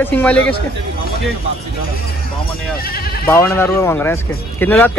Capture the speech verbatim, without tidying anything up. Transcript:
सिंग वाले के इसके बावन हजार रुपये मांग रहे हैं इसके। कितने दांत?